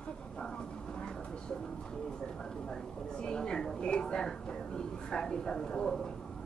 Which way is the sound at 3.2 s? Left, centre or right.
Centre.